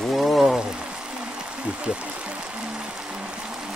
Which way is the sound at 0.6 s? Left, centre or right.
Centre.